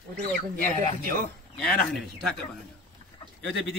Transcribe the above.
यहाँ राख्ने हो, यहाँ राख्ने रहेछ, ठ्याक्कै बनाउने हो। यो चाहिँ विधि।